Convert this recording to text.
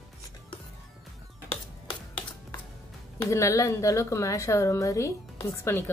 இது நல்லா இந்த அளவுக்கு மேஷ் ஆகிற மாதிரி மிக்ஸ் பண்ணிக்கோங்க.